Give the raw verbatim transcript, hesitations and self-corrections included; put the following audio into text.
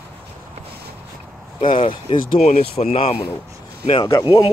uh, is doing is phenomenal. Now, I got one more.